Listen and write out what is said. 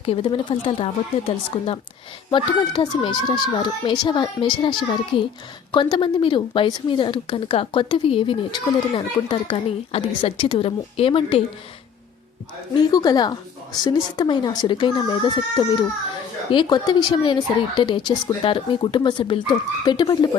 ఏ విధమైన ఫలితాలు రాబోతున్నాయో తెలుసుకుందాం. మొట్టమొదటి రాశి మేషరాశి వారు. మేషరాశి వారికి కొంతమంది మీరు వయసు మీద కనుక కొత్తవి ఏవి నేర్చుకోలేరని అనుకుంటారు, కానీ అది సత్య దూరము. ఏమంటే మీకు గల సునిశితమైన చురుకైన మేధాశక్తితో మీరు ఏ కొత్త విషయంలో సరే ఇట్టే నేర్చేసుకుంటారు. మీ కుటుంబ సభ్యులతో పెట్టుబడులు.